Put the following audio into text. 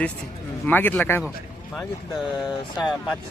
दिसते. मागितला काय भाव? मागितलं 6 5.